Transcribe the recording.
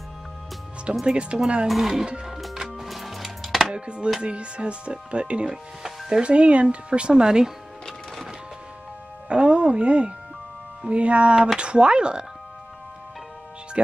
Just don't think it's the one I need. No, because Lizzie has it. But anyway, there's a hand for somebody. Oh, yay. We have a Twyla. She's got